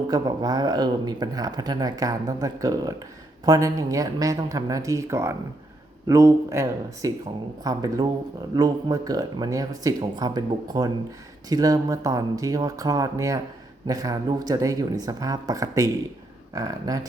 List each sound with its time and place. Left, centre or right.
0.1 s speech: centre